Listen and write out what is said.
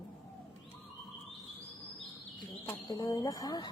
เดี๋ยวตัดไปเลยนะคะ